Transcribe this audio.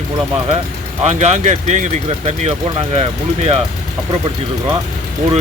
மூலமாக ஆங்காங்கே தேங்கி இருக்கிற தண்ணிகளை போல் நாங்கள் முழுமையாக அப்புறப்படுத்திட்டு இருக்கிறோம். ஒரு